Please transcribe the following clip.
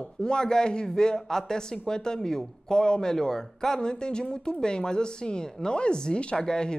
Um HRV até 50 mil, qual é o melhor? Cara, não entendi muito bem, mas assim, não existe HRV.